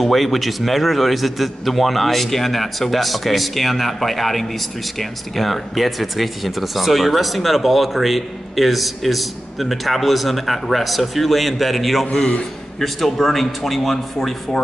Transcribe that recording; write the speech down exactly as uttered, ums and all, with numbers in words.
Weight which is measured, or is it the, the one I We scan that. So we, That- okay. we scan that by adding these three scans together. Ja, jetzt wird's richtig interessant. Leute. So your Resting metabolic rate is is the metabolism at rest. So if you lay in bed and you don't move, you're still burning twenty-one forty-four.